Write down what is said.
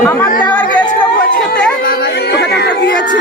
আমার দেওয়ার গিয়েছিল ভোজ খেতে, ওখানে একটা বিয়ে ছিল।